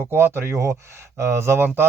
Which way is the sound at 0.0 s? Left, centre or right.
Right.